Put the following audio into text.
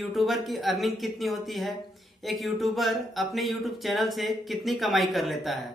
YouTuber की earning कितनी होती है, एक यूट्यूबर अपने यूट्यूब चैनल से कितनी कमाई कर लेता है।